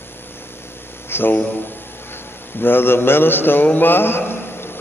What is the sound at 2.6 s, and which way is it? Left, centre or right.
A man's voice, left.